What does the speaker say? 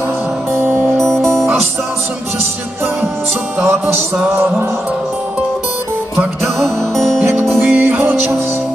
A stál jsem přesně tam, co táta stál. Pak dál, jak ubíhal čas.